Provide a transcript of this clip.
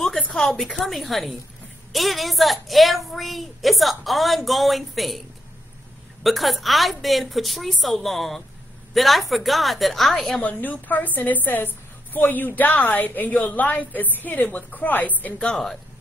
Book is called Becoming, Honey. It is it's an ongoing thing. Because I've been Patrice so long that I forgot that I am a new person. It says, for you died and your life is hidden with Christ in God.